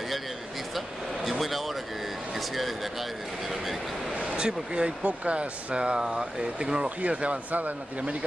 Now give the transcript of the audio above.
Diaria del Dentista, y en buena hora que sea desde acá, desde Latinoamérica. Sí, porque hay pocas tecnologías de avanzada en Latinoamérica.